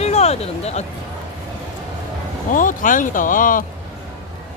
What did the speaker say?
나와야 되는데. 아, 다행이다. 아.